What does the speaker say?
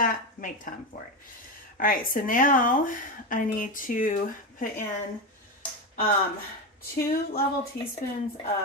Make time for it. All right, so now I need to put in 2 level teaspoons of